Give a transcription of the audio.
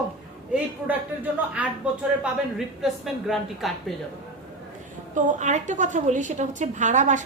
এই প্রোডাক্টের জন্য 8 বছরের পাবেন replacement guarantee card পেয়ে যাবেন। তো আরেকটা কথা বলি, সেটা হচ্ছে ভাড়া বাসা।